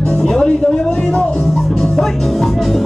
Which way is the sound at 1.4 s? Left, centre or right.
Centre.